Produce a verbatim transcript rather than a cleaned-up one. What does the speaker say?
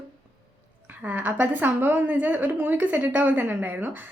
അപ്പോൾ അത് സംഭവം എന്ന് വെച്ചാൽ ഒരു മൂവിക്ക് സെറ്റിട്ട പോലെ തന്നെ ഉണ്ടായിരുന്നു.